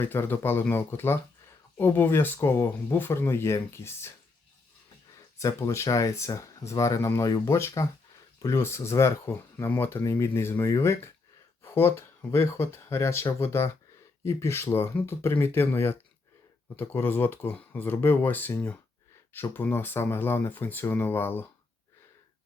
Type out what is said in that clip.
Твердопаливного котла обов'язково буферну ємкість. Це виходить зварена мною бочка, плюс зверху намотаний мідний змійовик, вход, виход, гаряча вода і пішло. Ну, тут примітивно я отаку розводку зробив осінню, щоб воно саме головне функціонувало.